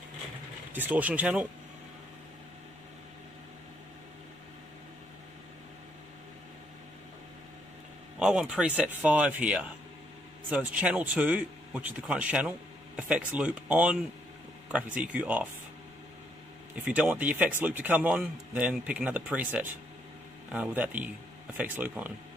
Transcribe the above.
Distortion channel. I want preset 5 here. So it's channel 2, which is the crunch channel, effects loop on, graphics EQ off. If you don't want the effects loop to come on, then pick another preset without the effects loop on.